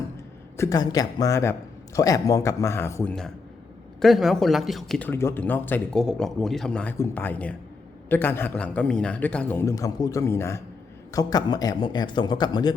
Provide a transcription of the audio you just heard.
คือการกลับมาแบบเขาแอบมองกลับมาหาคุณนะ ก็เลยทำให้ว่าคนรักที่เขาคิดทรยศหรือนอกใจหรือโกหกหลอกลวงที่ทำร้ายคุณไปเนี่ย ด้วยการหักหลังก็มีนะ ด้วยการหลงลืมคำพูดก็มีนะ เขากลับมาแอบมองแอบส่งเขากลับมาเรียก